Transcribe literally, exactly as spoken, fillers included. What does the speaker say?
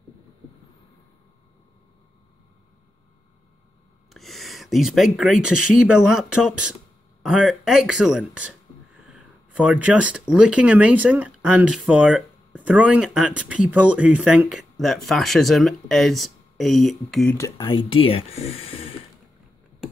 These big grey Toshiba laptops are excellent for just looking amazing and for throwing at people who think that fascism is a good idea.